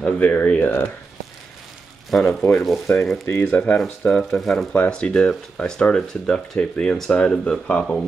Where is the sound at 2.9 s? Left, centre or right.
Left.